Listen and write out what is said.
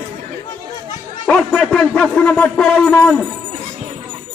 বল পেয়েছেন jersey number 13 ইমন।